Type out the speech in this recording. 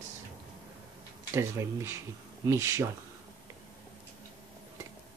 That is my mission. Mission.